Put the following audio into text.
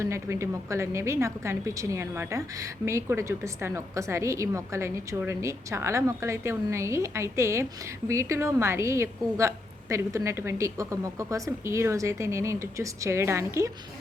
ఉన్నటువంటి మొక్కలు అనేవి నాకు కనిపించినాయి అనమాట. మీకు కూడా చూపిస్తాను ఒక్కసారి ఈ మొక్కలన్నీ చూడండి. చాలా మొక్కలు అయితే ఉన్నాయి. అయితే వీటిలో మరీ ఎక్కువగా పెరుగుతున్నటువంటి ఒక మొక్క కోసం ఈ రోజైతే నేను ఇంట్రడ్యూస్ చేయడానికి.